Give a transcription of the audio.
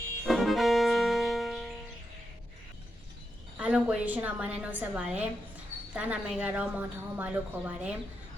အားလုံးကို ယေရှုနာမနဲ့ နှုတ်ဆက်ပါတယ်။ သားနာမည်ကတော့ မောင်ထောင်ပါလို့ ခေါ်ပါတယ်။